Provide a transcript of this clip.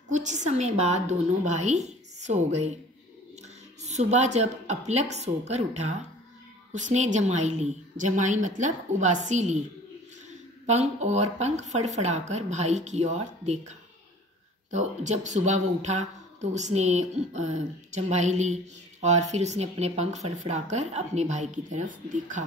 कुछ समय बाद दोनों भाई सो गए। सुबह जब अपलक सोकर उठा, उसने जमाई ली, जमाई मतलब उबासी ली, पंख फड़फड़ाकर भाई की ओर देखा। तो जब सुबह वो उठा तो उसने जम्भाई ली और फिर उसने अपने पंख फड़फड़ाकर अपने भाई की तरफ देखा।